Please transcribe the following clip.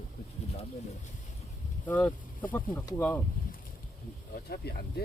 그 지금 라면에. 야, 떡밥좀 갖고 가. 어차피 안 돼.